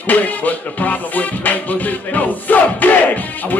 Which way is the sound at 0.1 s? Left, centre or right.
Left.